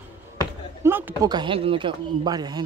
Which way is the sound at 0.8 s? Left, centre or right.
Centre.